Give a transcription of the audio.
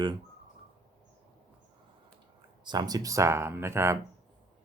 33 นะครับ